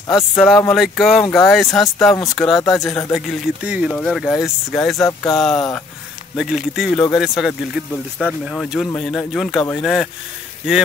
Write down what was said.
अस्सलाम वालेकुम गाइस, हंसता मुस्कुराता चेहरा the Gilgiti vlogger. Guys आपका the Gilgiti vlogger इस वक्त गिलगित बल्तिस्तान में हूँ। जून का महीना है ये।